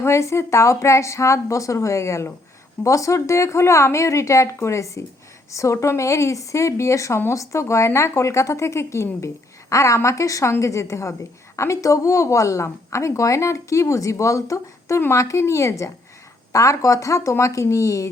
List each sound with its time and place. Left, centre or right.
0.0 s a woman's voice: left